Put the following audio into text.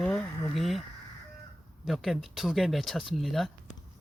여기 몇 개, 두 개 맺혔습니다.